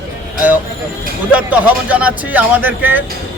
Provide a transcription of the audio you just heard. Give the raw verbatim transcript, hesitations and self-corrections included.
আহ, উদাত্ত আহ্বান জানাচ্ছি আমাদেরকে।